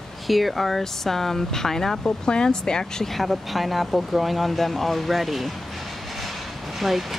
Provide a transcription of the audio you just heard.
Here are some pineapple plants. They actually have a pineapple growing on them already. Like